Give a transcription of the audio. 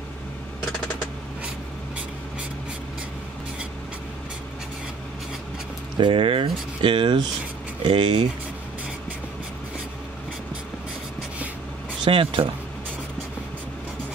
There is a Santa.